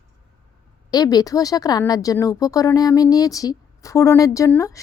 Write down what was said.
এই বেথুয়া শাক রান্নার জন্য উপকরণে আমি নিয়েছি ফোড়নের জন্য।